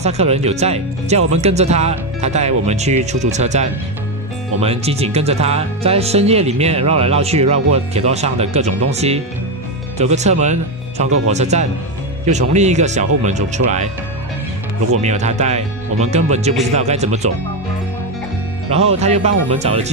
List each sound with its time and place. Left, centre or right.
0.0 s speech: right
15.0 s speech: right
18.7 s speech: right